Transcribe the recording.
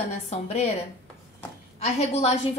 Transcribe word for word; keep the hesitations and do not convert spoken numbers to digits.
Nessa ombreira, a regulagem